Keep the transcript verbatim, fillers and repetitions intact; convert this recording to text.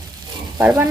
পারবা?